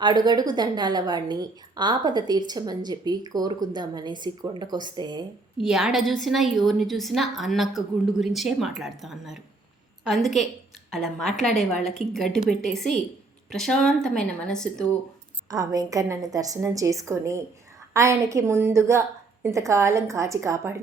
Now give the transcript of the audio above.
అడుగడుగు దండాల వాడిని ఆపద తీర్చమని చెప్పి కోరుకుందామనేసి కొండకొస్తే ఏడ చూసినా ఎవరిని చూసినా అన్నక్క గుండు గురించే మాట్లాడుతూ అన్నారు. అందుకే అలా మాట్లాడే వాళ్ళకి గడ్డి పెట్టేసి ప్రశాంతమైన మనసుతో ఆ వెంకన్నని దర్శనం చేసుకొని ఆయనకి ముందుగా ఇంతకాలం కాచి కాపాడి.